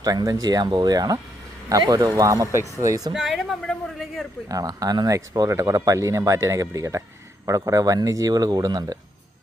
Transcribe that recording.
Strengthen ചെയ്യാൻ പോവുകയാണ്. അപ്പോൾ ഒരു വാമപ്പ് എക്സസൈസും ആണോ? അതിനൊന്ന് എക്സ്പ്ലോർ ചെയ്യട്ടെ. കുറേ പല്ലീനെയും പാറ്റേനെയൊക്കെ പിടിക്കട്ടെ. ഇവിടെ കുറേ വന്യജീവികൾ കൂടുന്നുണ്ട്.